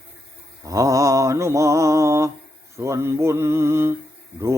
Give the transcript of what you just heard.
หนุมา ส่วนบุญ